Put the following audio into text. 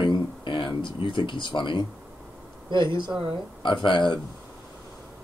And you think he's funny. Yeah, he's all right. I've had.